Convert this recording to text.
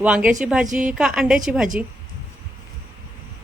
वांग्याची भाजी का अंड्याची भाजी?